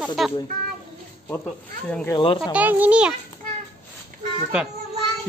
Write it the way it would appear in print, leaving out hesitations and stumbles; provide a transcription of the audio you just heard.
Foto dua-duanya. Foto yang kelor sama. Foto yang ini ya? Bukan.